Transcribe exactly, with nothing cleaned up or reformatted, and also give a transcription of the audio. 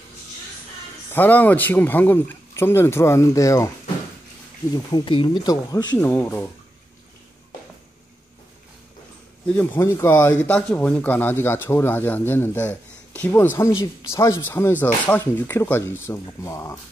다랑어 지금 방금 좀 전에 들어왔는데요. 이게 보니까 일 미터가 훨씬 넘어버려. 요즘 보니까 이게 딱지 보니까 아직 저울은 아직 안 됐는데 기본 삼십, 사십삼에서 사십육 킬로그램까지 있어, 구만.